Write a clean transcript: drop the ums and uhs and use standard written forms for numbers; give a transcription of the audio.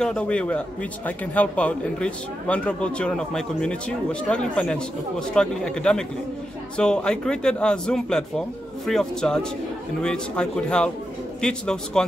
Out a way which I can help out and reach vulnerable children of my community who are struggling financially, who are struggling academically. So I created a Zoom platform free of charge in which I could help teach those concepts.